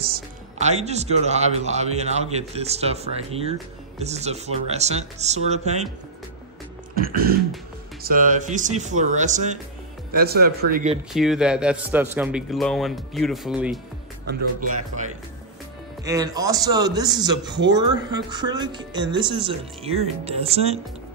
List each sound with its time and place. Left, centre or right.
0.0 s speech: right
7.0 s speech: right
11.1 s speech: centre
16.0 s speech: centre